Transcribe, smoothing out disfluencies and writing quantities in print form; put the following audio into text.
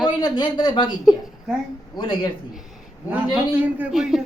કોઈને ધ્યાન બધા ભાગી ગયા. કાંઈ? ઓલે ઘેરથી. ના, હું જેની કે કોઈ.